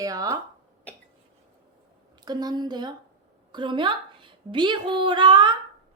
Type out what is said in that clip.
끝났는데요? 그러면 미호랑.